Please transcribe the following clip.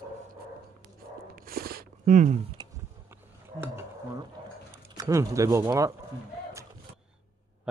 Đầy bột ngon lắm.